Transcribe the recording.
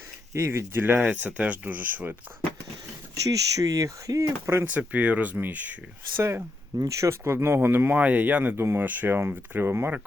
І відділяється теж дуже швидко. Чищу їх і, в принципі, розміщую. Все, нічого складного немає. Я не думаю, що я вам відкрив Америку.